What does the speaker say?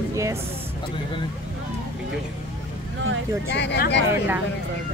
Yes. 28. Ela.